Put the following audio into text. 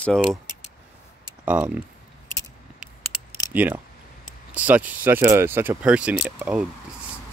So, you know, such a person. Oh,